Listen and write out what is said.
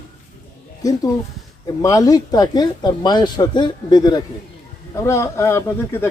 কিন্তু মালিক তাকে তার মায়ের সাথে বেঁধে রাখে। আমরা আপনাদেরকে।